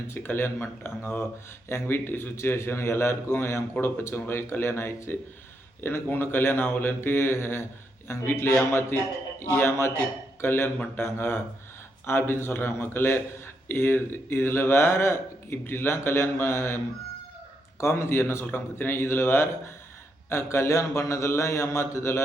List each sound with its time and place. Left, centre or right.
0.1 s a man's voice: left